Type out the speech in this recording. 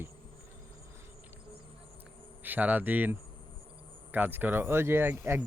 সারাদিন কাজ করো। ওই যে এক।